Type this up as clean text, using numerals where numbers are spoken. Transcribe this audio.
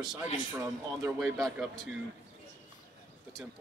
Reciting from on their way back up to the temple.